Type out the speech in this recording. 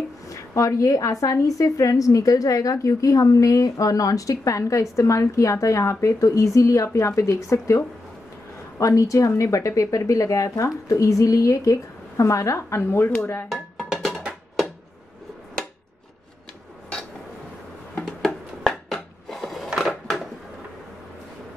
और ये आसानी से फ्रेंड्स निकल जाएगा क्योंकि हमने non stick pan का इस्तेमाल किया था यहाँ पे, तो इजीली आप यहाँ पे देख सकते हो। और नीचे हमने बटर पेपर भी लगाया था, तो इजीली ये केक हमारा अनमोल्ड हो रहा है।